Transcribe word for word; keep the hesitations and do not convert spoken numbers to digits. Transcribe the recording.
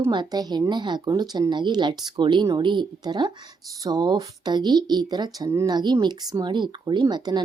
ಮತ್ತು ಎಣ್ಣೆ ಹಾಕ್ಕೊಂಡು ಚೆನ್ನಾಗಿ ಲಟ್ಸ್ಕೊಳ್ಳಿ. ನೋಡಿ, ಈ ಥರ ಸಾಫ್ಟಾಗಿ ಈ ಥರ ಚೆನ್ನಾಗಿ ಮಿಕ್ಸ್ ಮಾಡಿ ಇಟ್ಕೊಳ್ಳಿ. ಮತ್ತು ನಾನು.